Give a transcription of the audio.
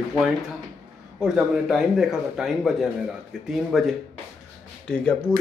Point था। और जब मैंने टाइम देखा तो टाइम बजे हमें रात के 3 बजे, ठीक है। पूरी।